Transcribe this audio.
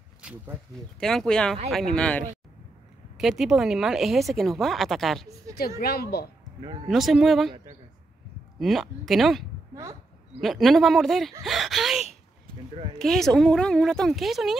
Tengan cuidado. Ay, mi madre. ¿Qué tipo de animal es ese que nos va a atacar? It's a ground ball. No se mueva. No, que no. No, no nos va a morder. Ay. ¿Qué es eso? ¿Un hurón? ¿Un ratón? ¿Qué es eso, niño?